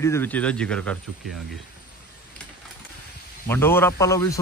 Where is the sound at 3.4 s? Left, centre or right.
Centre.